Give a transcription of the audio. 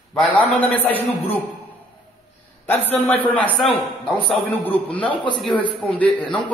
Vai lá, manda mensagem no grupo. Tá precisando de uma informação? Dá um salve no grupo. Não conseguiu responder, não.